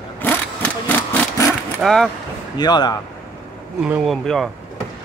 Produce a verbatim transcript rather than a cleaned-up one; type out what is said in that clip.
啊？你要的？没，我不要。